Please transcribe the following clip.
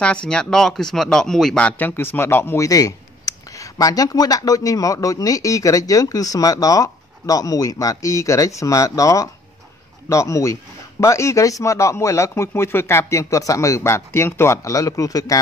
សារសញ្ញាដកគឺស្មើដក1បាទអញ្ចឹងគឺស្មើដក1ទេបាទអញ្ចឹងក្មួយដាក់ដូចនេះមកដូចនេះ y យើងគឺស្មើដក1បាទ y ស្មើដក1បើ y ស្មើដក1ឥឡូវក្មួយធ្វើការផ្ទៀងផ្ទាត់សាក់មើលបាទផ្ទៀងផ្ទាត់ឥឡូវលោកគ្រូធ្វើការ។